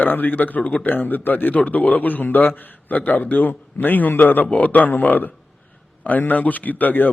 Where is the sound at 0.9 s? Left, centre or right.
Left.